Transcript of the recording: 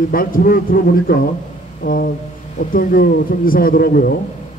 말투를 들어보니까 어떤 좀 이상하더라고요.